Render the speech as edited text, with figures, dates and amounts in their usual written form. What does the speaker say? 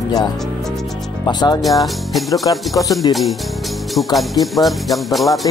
Pasalnya, Hendro Kartiko sendiri bukan kiper yang terlatih.